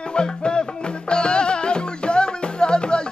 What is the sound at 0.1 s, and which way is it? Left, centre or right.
Music, left.